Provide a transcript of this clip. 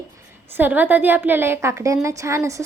सर्वात आधी आपल्याला या काकड्यांना छान असं